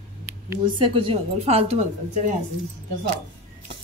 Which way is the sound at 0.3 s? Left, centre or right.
Centre.